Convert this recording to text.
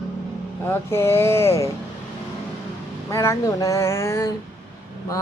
โอเค แม่รักหนูนะ